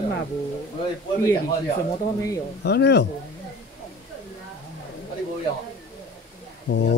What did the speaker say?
嘛无毕业礼什么都没有。按呢哦。哦。